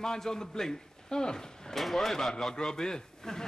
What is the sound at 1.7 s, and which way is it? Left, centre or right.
A man's voice, centre.